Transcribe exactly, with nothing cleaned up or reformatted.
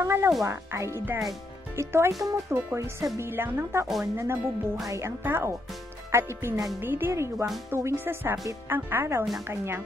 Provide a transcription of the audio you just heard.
Pangalawa ay edad. Ito ay tumutukoy sa bilang ng taon na nabubuhay ang tao at ipinagdidiriwang tuwing sasapit ang araw ng kanyang.